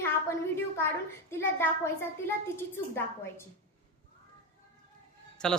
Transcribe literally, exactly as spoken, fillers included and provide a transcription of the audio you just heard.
आपण व्हिडिओ काढून तिला दाखवायचा, तिला तिची चूक दाखवायची. चला.